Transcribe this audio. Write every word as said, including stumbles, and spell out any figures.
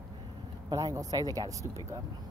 But I ain't gonna say they got a stupid governor.